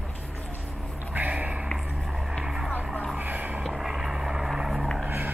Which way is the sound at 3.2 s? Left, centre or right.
Right.